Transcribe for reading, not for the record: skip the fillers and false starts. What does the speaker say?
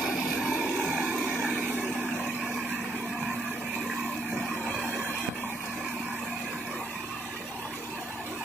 (no speech)